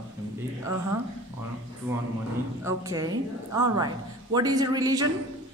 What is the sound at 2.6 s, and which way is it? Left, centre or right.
Speech, centre.